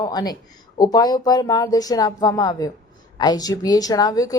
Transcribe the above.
અને ઉપાયો પર માર્ગદર્શન આપવામાં આવ્યું. આઈજીપીએ જણાવ્યું કે